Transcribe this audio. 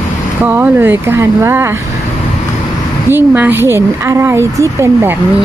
ก็เลยการว่า ยิ่งมาเห็นอะไรที่เป็นแบบนี้